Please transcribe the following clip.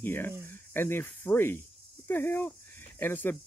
Here, and they're free. What the hell? And it's the